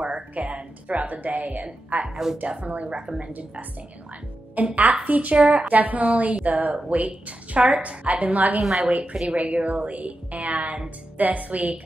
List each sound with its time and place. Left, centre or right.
0.0 s a sound: right
2.0 s a woman's voice: centre
2.4 s a woman's voice: right
4.6 s a woman's voice: right
8.5 s a woman's voice: centre
9.3 s a woman's voice: right